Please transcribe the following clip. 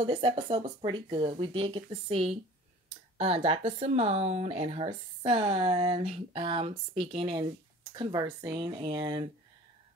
This episode was pretty good. We did get to see Dr. Simone and her son speaking and conversing, and